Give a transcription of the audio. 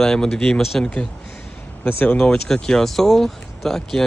Маємо дві машинки. У нас є оновочка Kia Soul та Kia.